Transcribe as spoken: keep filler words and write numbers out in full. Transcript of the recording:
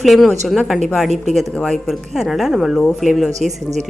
ஃப்ளேமில் வச்சோம்னா கண்டிப்பாக அடி பிடிக்கிறதுக்கு வாய்ப்பு இருக்குது. அதனால் நம்ம லோ ஃப்ளேமில் வச்சே செஞ்சுக்கலாம்.